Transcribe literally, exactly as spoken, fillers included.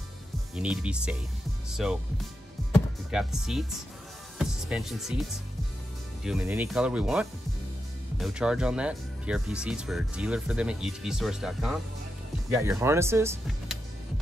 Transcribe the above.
You need to be safe. So we've got the seats, suspension seats. Do them in any color we want. No charge on that. P R P Seats, we're a dealer for them at U T V source dot com. You got your harnesses.